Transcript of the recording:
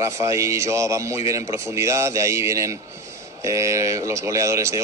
Rafa y Joao van muy bien en profundidad, de ahí vienen los goleadores de